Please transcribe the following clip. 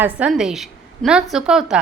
संदेश न चुकवता.